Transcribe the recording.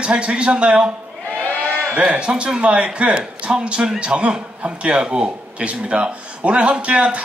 잘 즐기셨나요? 네, 청춘 마이크 청춘 정음 함께하고 계십니다. 오늘 함께한.